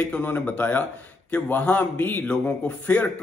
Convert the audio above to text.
कि उन्होंने बताया कि वहां भी लोगों को फेयर।